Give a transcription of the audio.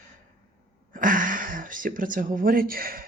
Всі про це говорять.